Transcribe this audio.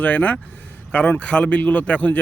যায় না, কারণ খাল বিলগুলোতে এখন যে